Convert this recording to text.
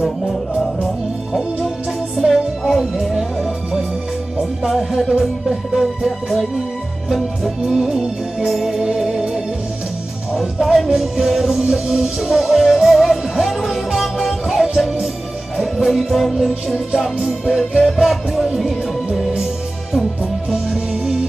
មូលអារម្មណ៍ខំយកចិត្តស្នងឲ្យអ្នកថ្មី ប៉ុន្តែហេតុអ្វីបេះដូងភក្តីមិនភ្លេចគេ ឲ្យតែមានគេរំលឹកឈ្មោះអូន ហេតុអ្វីបងនៅខកចិត្ត ហេតុអ្វីបងនៅឈឺចាំពេលគេប្រាប់រឿងនេះមេទូគុំពងរី។